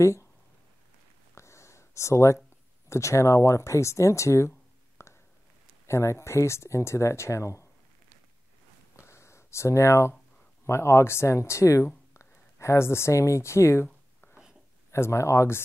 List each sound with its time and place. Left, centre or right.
0.0 s speech: left
1.3 s a sound: left
2.9 s speech: left
8.9 s a sound: left
10.6 s speech: left
14.9 s speech: left